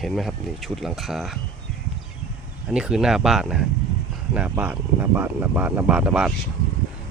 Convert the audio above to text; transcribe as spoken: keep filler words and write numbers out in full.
เห็นไหมครับนี่ชุดหลังคา อันนี้คือหน้าบ้านนะฮะ หน้าบ้านหน้าบ้านหน้าบ้านหน้าบ้านหน้าบ้าน